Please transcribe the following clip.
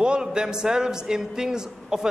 Involve themselves in things of a